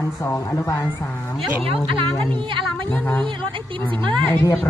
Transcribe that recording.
2อนุบาล3 เดี๋ยว ของโรงเรียน อารามนีอารามมายืนนี่รถไอติมสิมา ให้เรียบ